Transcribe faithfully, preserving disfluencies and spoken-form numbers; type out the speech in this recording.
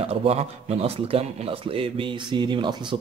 أربعة من أصل كام؟ من أصل A B C D، من أصل.